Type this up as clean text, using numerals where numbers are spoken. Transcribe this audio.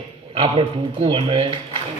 આપણે ટૂંકું અને.